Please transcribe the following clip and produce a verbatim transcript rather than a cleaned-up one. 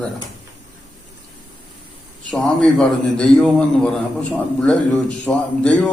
തരാം. സ്വാമി പറഞ്ഞു ദൈവമെന്ന് പറഞ്ഞു. അപ്പൊ സ്വാമി പിള്ളേർ ചോദിച്ചു, സ്വാ ദൈവം.